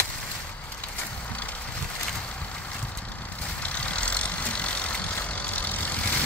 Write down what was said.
(no speech)